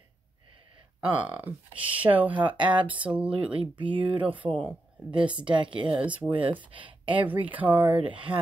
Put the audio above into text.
Show how absolutely beautiful this deck is, with every card